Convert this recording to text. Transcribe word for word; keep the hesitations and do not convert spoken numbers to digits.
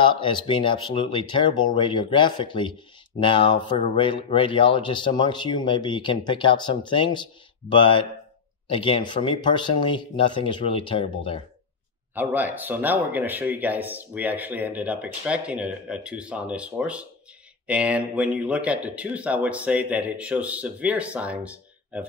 As being absolutely terrible radiographically. Now, for the radiologists amongst you, maybe you can pick out some things, but again, for me personally, nothing is really terrible there. All right, so now we're gonna show you guys, we actually ended up extracting a, a tooth on this horse. And when you look at the tooth, I would say that it shows severe signs of